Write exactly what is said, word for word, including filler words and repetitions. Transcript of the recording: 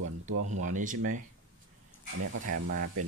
ส่วนตัวหัวนี้ใช่ไหม อันนี้เขาแถมมาเป็น